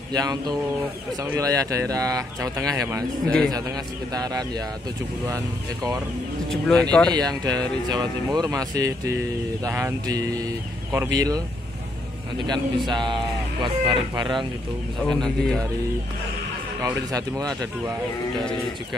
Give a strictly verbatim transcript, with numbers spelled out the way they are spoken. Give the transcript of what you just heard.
Yang untuk misalnya wilayah daerah Jawa Tengah ya, Mas. Daerah Jawa Tengah sekitaran ya tujuh puluhan ekor. tujuh puluh ekor. Dan ini yang dari Jawa Timur masih ditahan di Korwil. Nanti kan bisa buat bareng-bareng gitu. Misalkan nanti Oh, nggih. dari Kabupaten Jawa Timur ada dua, itu dari juga.